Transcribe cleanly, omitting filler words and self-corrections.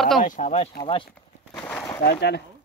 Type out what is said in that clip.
शाबाश शाबाश शाबाश, चल चल।